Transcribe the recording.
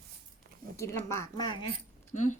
มันกินลำบากมากไง